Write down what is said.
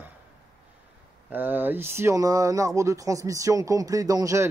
Ici on a un arbre de transmission complet d'Angel.